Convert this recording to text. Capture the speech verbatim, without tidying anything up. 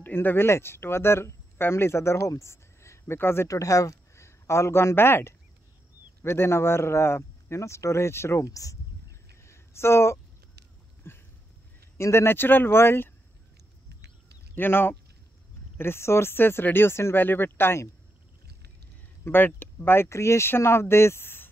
In the village to other families, other homes, because it would have all gone bad within our uh, you know storage rooms. So in the natural world, you know, resources reduce in value with time, but by creation of this.